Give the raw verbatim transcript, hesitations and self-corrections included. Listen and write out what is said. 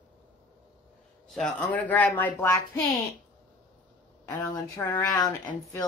So I'm gonna grab my black paint and I'm gonna turn around and fill.